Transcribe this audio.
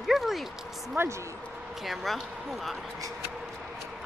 You're really smudgy, camera. Hold on.